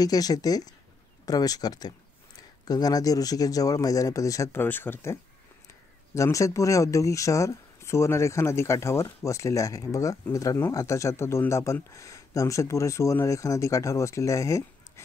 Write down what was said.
ऋषिकेश येथे प्रवेश करते. गंगा नदी ऋषिकेशजवळ मैदानी प्रदेशात प्रवेश करते. जमशेदपूर हे औद्योगिक शहर सुवर्णरेखा नदीकाठावर वसलेले आहे. बघा मित्रांनो, आताच्या आता दोनदा आपण जमशेदपूर हे सुवर्णरेखा नदीकाठावर वसलेले आहे.